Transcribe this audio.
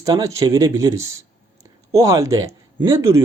Hindistan'a çevirebiliriz. O halde ne duruyor?